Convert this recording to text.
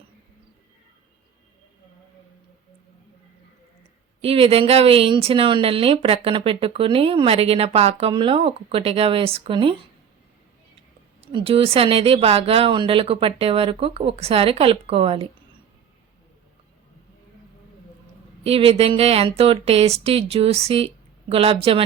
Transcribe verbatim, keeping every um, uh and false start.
ఈ విధంగా వేయించిన ఉండల్ని ప్రక్కన పెట్టుకుని మరిగిన పాకంలో ఒక్కొక్కటిగా వేసుకుని జ్యూస్ అనేది బాగా ఉండలకు పట్టే వరకు ఒకసారి కలుపుకోవాలి. ఈ విధంగా ఎంతో టేస్టీ జ్యూసీ గులాబ్ జామున్.